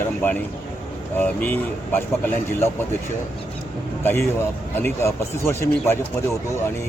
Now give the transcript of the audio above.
बाणे, मी भाजपा कल्याण जिल्हा उपाध्यक्ष. काही अनेक 35 वर्षे मी भाजपमध्ये होतो आणि.